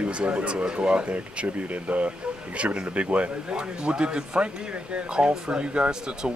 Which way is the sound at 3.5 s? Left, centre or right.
Right.